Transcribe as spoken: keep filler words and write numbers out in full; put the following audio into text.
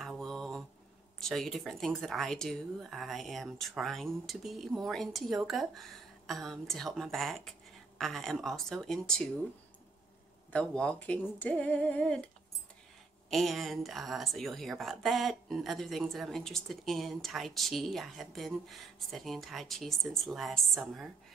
I will show you different things that I do. I am trying to be more into yoga um, to help my back. I am also into The Walking Dead. And uh, so you'll hear about that and other things that I'm interested in. Tai Chi. I have been studying Tai Chi since last summer.